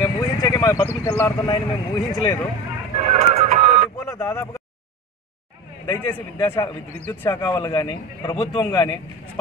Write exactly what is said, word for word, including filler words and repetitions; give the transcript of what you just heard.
మేము ఊహించక మా బతుకులు తెల్లారుతున్నాయని మేము ఊహించలేదు. డిపోలో దాదాపుగా దయచేసి విద్యాశాఖ విద్యుత్ శాఖ వాళ్ళు కానీ ప్రభుత్వం కానీ.